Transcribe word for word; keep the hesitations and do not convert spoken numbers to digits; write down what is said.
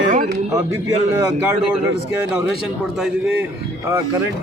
B P L card ಹೋಲ್ಡರ್ಸ್ಗೆ ನಾವು ration ಕೊಡ್ತಾ ಇದ್ದೀವಿ, ಕರೆಂಟ್.